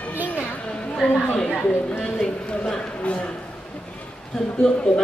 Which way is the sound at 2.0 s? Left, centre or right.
Centre.